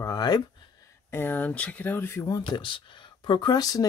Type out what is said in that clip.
And check it out if you want this. Procrastination.